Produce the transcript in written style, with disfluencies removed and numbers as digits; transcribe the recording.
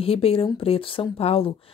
Ribeirão Preto, São Paulo.